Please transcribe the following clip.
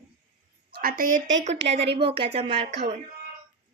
आता येते कुठल्या तरी बोक्याचा मार खाऊन.